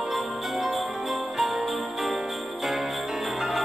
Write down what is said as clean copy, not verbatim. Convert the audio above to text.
(no speech)